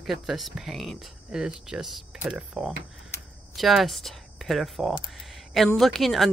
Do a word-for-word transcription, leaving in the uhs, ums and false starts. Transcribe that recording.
Look at this paint. It is just pitiful. Just pitiful. And looking under